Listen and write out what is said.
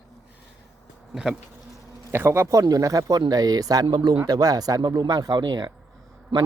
นะครับ แต่เขาก็พ่นอยู่นะครับพ่นไอสารบำรุงแต่ว่าสารบำรุงบ้านเขาเนี่ย มัน